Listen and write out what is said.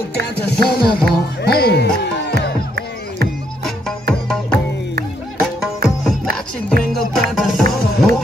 손오공. Hey. 마치 된 것 같아.